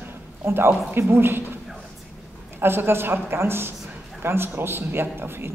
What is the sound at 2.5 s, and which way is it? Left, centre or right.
A woman's voice, right.